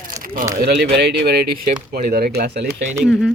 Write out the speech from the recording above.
ಹಾಂ, ಇದರಲ್ಲಿ variety variety shapes ಮಾಡಿದ್ದಾರೆ ಗ್ಲಾಸಲ್ಲಿ ಶೈನಿಂಗ್.